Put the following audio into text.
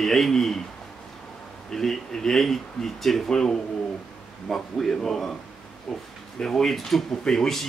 Leai ni e leai ni tele foi o Mapuie ma o mea foi e tutupu pei o isi.